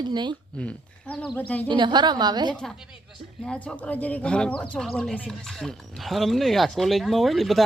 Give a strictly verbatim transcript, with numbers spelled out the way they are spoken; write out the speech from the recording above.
જ નહીં. હમ. હાલો બધા. એને હરમ આવે. બેઠા ને આ છોકરો જરીક અમારો ઓછો બોલે છે. હરમ નહીં, આ કોલેજમાં હોય ને બધા.